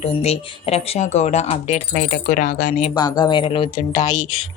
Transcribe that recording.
ఉంటుంది. రక్షా గౌడ అప్డేట్స్ బయటకు రాగానే బాగా వైరల్ అవుతుంటాయి.